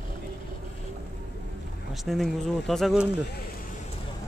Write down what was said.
Машиненин кузову таза көрүндү.